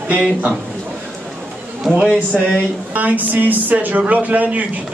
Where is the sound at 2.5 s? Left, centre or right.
Right.